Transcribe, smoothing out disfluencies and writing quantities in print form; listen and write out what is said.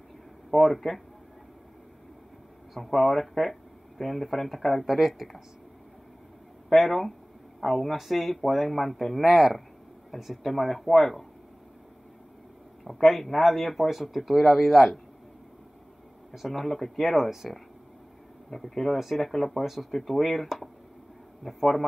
Porque son jugadores que tienen diferentes características. Pero aún así pueden mantener el sistema de juego. ¿Ok? Nadie puede sustituir a Vidal. Eso no es lo que quiero decir. Lo que quiero decir es que lo puede sustituir de forma